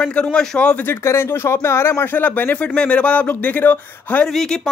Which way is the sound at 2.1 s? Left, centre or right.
Left.